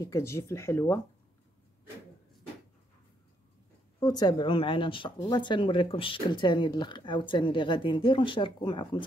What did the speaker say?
كتجي في الحلوة. وتابعوا معنا ان شاء الله تنوريكم الشكل ثاني عاوتاني اللي غادي ندير ونشاركوا معكم.